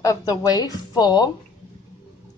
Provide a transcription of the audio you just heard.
of the way full.